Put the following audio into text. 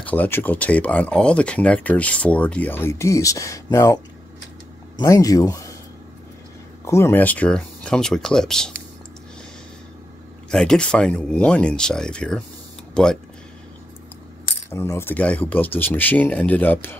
Electrical tape on all the connectors for the LEDs. Now, mind you, CoolerMaster comes with clips. And I did find one inside of here, but I don't know if the guy who built this machine ended up